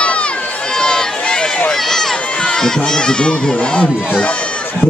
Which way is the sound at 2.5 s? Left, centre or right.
Centre.